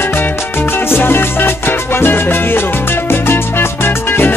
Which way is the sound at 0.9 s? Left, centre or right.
Left.